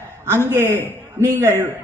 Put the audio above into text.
அங்கே நீங்கள்.